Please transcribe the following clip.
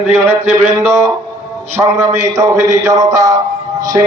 কেন্দ্রীয় নেতৃবৃন্দ, সংগ্রামী তৌহিদি জনতা।